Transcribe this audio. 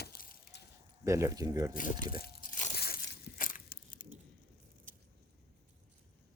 Belirgin gördüğünüz gibi.